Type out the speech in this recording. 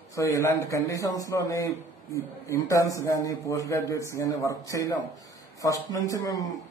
So ఇలాంటి conditions లోని interns కానీ పోస్ట్ గ్రాడ్యుయేట్స్ కానీ వర్క్ చేయలేం. ఫస్ట్ నుంచి మేము.